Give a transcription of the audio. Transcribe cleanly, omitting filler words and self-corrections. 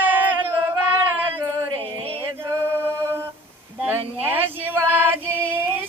जो बाळा जो रे जो. धन्य शिवाजी.